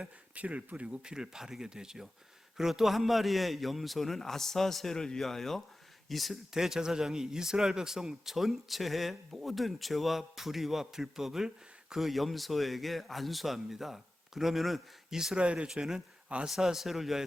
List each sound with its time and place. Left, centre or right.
0.0 s speech: right
1.1 s speech: centre